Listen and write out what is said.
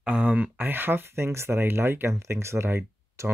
I have things that I like and things that I don't.